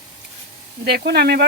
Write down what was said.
দেখুন আমি এবার